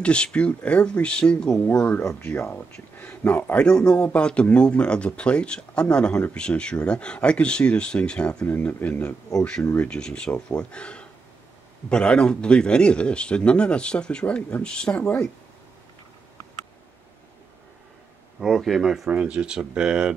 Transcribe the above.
Dispute every single word of geology. Now, I don't know about the movement of the plates. I'm not 100% sure of that. I can see these things happen in the ocean ridges and so forth. But I don't believe any of this. None of that stuff is right. It's just not right. Okay, my friends, it's a bad,